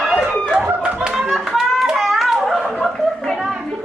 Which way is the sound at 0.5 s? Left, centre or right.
Right.